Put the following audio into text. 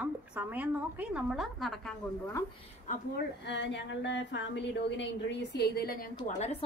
സമയം നോക്കി നമ്മൾ നടക്കാൻ കൊണ്ടുപോകണം. അപ്പോൾ ഞങ്ങളുടെ ഫാമിലി ഡോഗിനെ ഇൻട്രൊഡ്യൂസ് ചെയ്തതിൽ ഞങ്ങൾക്ക് വളരെ.